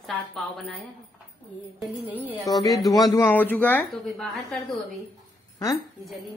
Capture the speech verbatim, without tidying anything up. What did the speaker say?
सात पाव बनाया है। ये जली नहीं है। तो अभी धुआं धुआं हो चुका है। तो अभी बाहर कर दो अभी। हैं? जली।